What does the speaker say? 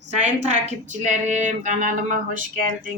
Sayın takipçilerim, kanalıma hoş geldiniz.